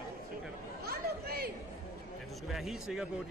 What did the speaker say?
Så kan du. Ja, du skal være helt sikker på, at